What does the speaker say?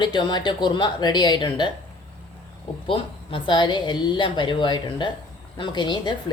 Tomato kurma ready ആയിട്ടുണ്ട്. ഉപ്പും മസാലയും എല്ലാം പരുവമായിട്ടുണ്ട്. നമുക്കിനി ഇത്